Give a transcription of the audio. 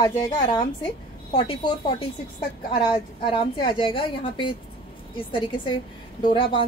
आ जाएगा आराम से, 44-46 तक आराम से आ जाएगा। यहाँ पे इस तरीके से डोरा बांध।